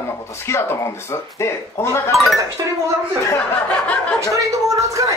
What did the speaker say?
のこと好きだと思うんです。で、この中で一人もうなずかない。一人ともうなずかない。